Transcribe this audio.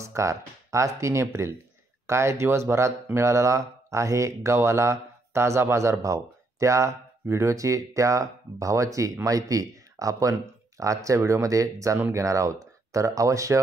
नमस्कार. आज 3 एप्रिल. काय दिवसभरात मिळाला आहे गव्हाला ताजा बाजारभाव, त्या व्हिडिओची त्या भावाची माहिती आपण आजच्या व्हिडिओमध्ये जाणून घेणार आहोत. तर अवश्य.